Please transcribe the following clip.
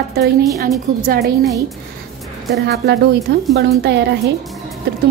पातळही नाही आणि खूप जाडही नाही. तर हा आपला डो इथं बनवून तयार आहे. तर.